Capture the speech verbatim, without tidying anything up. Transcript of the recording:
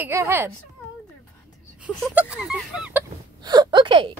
Go ahead. Okay.